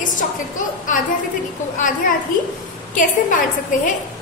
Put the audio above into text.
इस चॉकलेट को आधे आधे तरीकों, आधे आधी कैसे बांट सकते हैं।